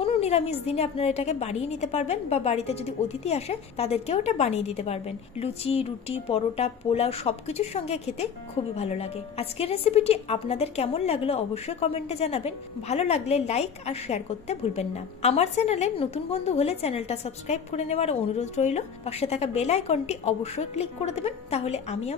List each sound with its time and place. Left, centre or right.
0.0 s a woman's voice: centre